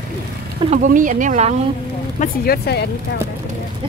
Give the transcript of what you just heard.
มันทำบ่มีอันแนวล้างมือ มันสิหยดใส่อันนี้เจ้าได้.